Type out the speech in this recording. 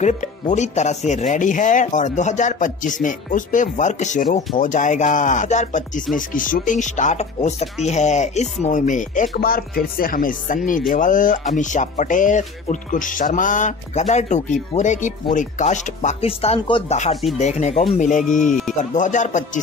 Script पूरी तरह से रेडी है और 2025 में उस पे वर्क शुरू हो जाएगा। 2025 में इसकी शूटिंग स्टार्ट हो सकती है। इस मूवी में एक बार फिर से हमें सन्नी देओल, अमीषा पटेल, उत्कर्ष शर्मा, गदर 2 की पूरे की पूरी कास्ट पाकिस्तान को दहाड़ती देखने को मिलेगी। और 2025।